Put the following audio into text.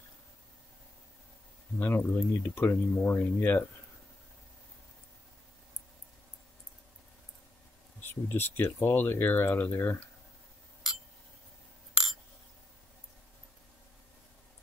And I don't really need to put any more in yet. So we just get all the air out of there.